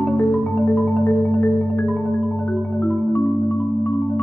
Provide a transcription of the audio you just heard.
(no speech)